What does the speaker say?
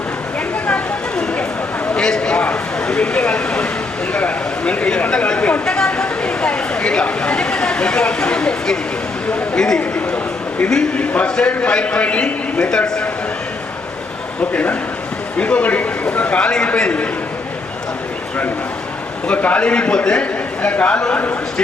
వెనక కాలిపోతే ముందుకు వేసుకోవాలి. వేసుకో. వెనక ఈ పంట కాలిపోయింది. పొట్ట కాలిపోతే మీరు ఇట్లా వేస్తారు. ఇట్లా. వెనక కాలిపోతే ఇట్లా ముందు వేసుకోవాలి. ఇది first aid fire fighting methods, ఓకేనా? ఇంకొకటి, ఒక కాలు ఇరిగిపోయింది. ఒక కాలు ఇరిగిపోతే ఆ కాలు.